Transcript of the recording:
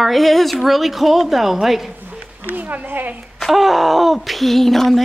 It is really cold though, like. Peeing on the hay. Oh, peeing on the